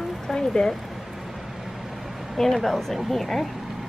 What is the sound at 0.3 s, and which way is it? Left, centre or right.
Speech, centre.